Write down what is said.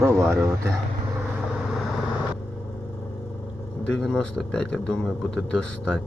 Проварювати. 95, я думаю, буде достатньо.